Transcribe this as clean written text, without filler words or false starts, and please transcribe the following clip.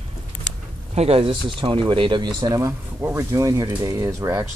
Hey guys, this is Tony with AWCinema. What we're doing here today is we're actually